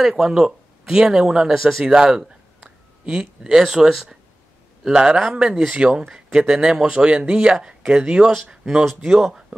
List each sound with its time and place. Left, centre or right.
0.0 s speech: centre
1.5 s speech: centre
1.9 s speech: centre
8.8 s speech: centre